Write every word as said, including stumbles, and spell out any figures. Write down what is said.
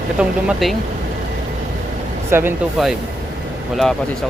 Itong dumating, seven two five. Wala pa si South.